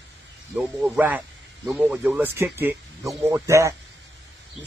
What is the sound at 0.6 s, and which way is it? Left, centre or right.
A man's voice, centre.